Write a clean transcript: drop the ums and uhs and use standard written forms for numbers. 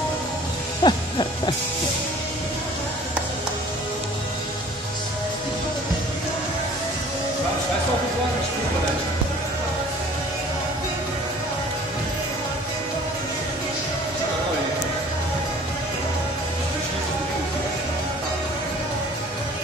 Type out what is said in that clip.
(no speech)